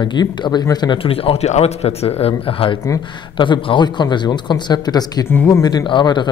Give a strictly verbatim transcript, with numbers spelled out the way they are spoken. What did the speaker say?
Gibt. Aber ich möchte natürlich auch die Arbeitsplätze ähm, erhalten. Dafür brauche ich Konversionskonzepte. Das geht nur mit den Arbeiterinnen.